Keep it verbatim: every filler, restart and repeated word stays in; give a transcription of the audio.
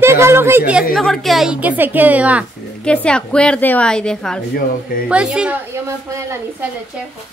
Déjalo, Heidi, es mejor que ahí que se quede, va. Que se acuerde, va, y déjalo. Yo, okay. Pues sí. Yo me, yo me pone la Giselle de Chefo.